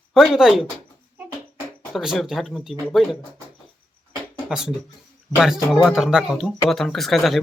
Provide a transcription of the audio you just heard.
होय का ताई? तर कशी करते हट म्हणते मला, बैल का? असू दे. बाहेरचं तुम्हाला वातावरण दाखवतो, वातावरण कसं काय झालंय.